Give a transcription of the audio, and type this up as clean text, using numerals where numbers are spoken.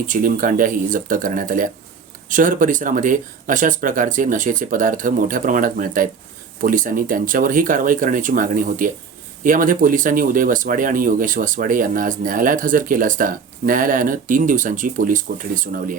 चिलीम कांड्याही जप्त करण्यात आल्या. शहर परिसरामध्ये अशाच प्रकारचे नशेचे पदार्थ मोठ्या प्रमाणात मिळत आहेत. पोलिसांनी त्यांच्यावरही कारवाई करण्याची मागणी होतीये. यामध्ये पोलिसांनी उदय वसवाडे आणि योगेश वसवाडे यांना आज न्यायालयात हजर केलं असता न्यायालयानं 3 दिवसांची पोलीस कोठडी सुनावली आहे.